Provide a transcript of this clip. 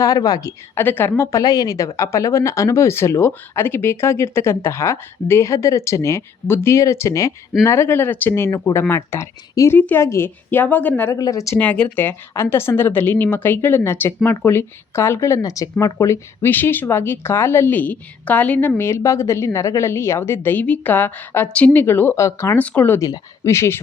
ಅನುಸಾರವಾಗಿ ಅದರ ಕರ್ಮ ಫಲ ಏನಿದ್ದಾವೆ ಆ ಫಲವನ್ನು ಅನುಭವಿಸಲು ಅದಕ್ಕೆ ಬೇಕಾಗಿರ್ತಕ್ಕಂತಹ ದೇಹದ ರಚನೆ, ಬುದ್ಧಿಯ ರಚನೆ, ನರಗಳ ರಚನೆಯನ್ನು ಕೂಡ ಮಾಡ್ತಾರೆ. ಈ ರೀತಿಯಾಗಿ ಯಾವಾಗ ನರಗಳ ರಚನೆ ಆಗಿರುತ್ತೆ ಅಂಥ ಸಂದರ್ಭದಲ್ಲಿ ನಿಮ್ಮ ಕೈಗಳನ್ನು ಚೆಕ್ ಮಾಡ್ಕೊಳ್ಳಿ, ಕಾಲುಗಳನ್ನು ಚೆಕ್ ಮಾಡ್ಕೊಳ್ಳಿ. ವಿಶೇಷವಾಗಿ ಕಾಲಿನ ಮೇಲ್ಭಾಗದಲ್ಲಿ ನರಗಳಲ್ಲಿ ಯಾವುದೇ ದೈವಿಕ ಚಿಹ್ನೆಗಳು ಕಾಣಿಸ್ಕೊಳ್ಳೋದಿಲ್ಲ ವಿಶೇಷ.